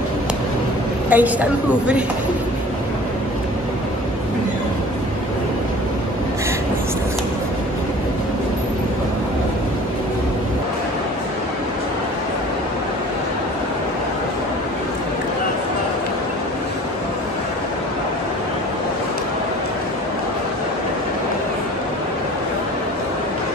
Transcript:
A gente tá no Louvre.